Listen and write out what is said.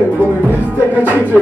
Bunu yüzde kaçıncı?